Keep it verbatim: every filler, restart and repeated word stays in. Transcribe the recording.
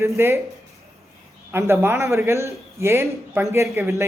இருந்தே அந்த மாணவர்கள் ஏன் பங்கேற்கவில்லை?